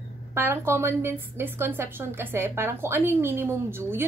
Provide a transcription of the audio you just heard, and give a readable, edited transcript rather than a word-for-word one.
Parang common misconception kasi, parang kung ano yung minimum due, yun.